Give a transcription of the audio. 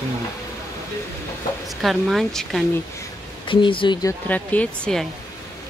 С карманчиками. К низу идет трапеция.